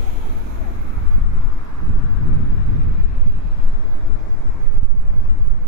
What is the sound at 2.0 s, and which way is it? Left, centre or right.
Vehicle, left.